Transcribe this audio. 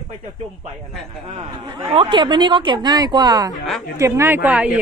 ไปจะจมไปอันนั้นนะ อ๋อเก็บอันนี้ก็เก็บง่ายกว่า เก็บง่ายกว่าอีก